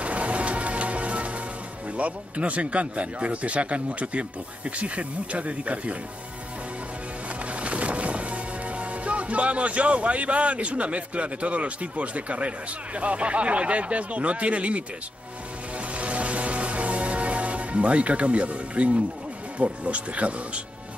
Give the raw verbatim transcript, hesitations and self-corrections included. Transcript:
Nos encantan, pero te sacan mucho tiempo. Exigen mucha dedicación. ¡Vamos, Joe! ¡Ahí van! Es una mezcla de todos los tipos de carreras. No tiene límites. Mike ha cambiado el ring por los tejados.